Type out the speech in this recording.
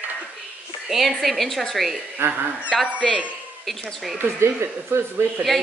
And same interest rate. That's big. Interest rate. Because David, first wait for Yeah,